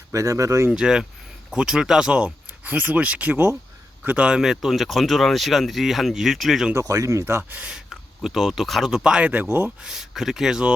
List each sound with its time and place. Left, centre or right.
0.1 s speech: right
0.7 s speech: centre
6.7 s speech: right
7.7 s speech: centre
9.3 s speech: right
9.8 s speech: centre